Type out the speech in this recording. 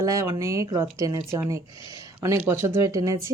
অনেক রথ টেনেছি, অনেক অনেক বছর ধরে টেনেছি।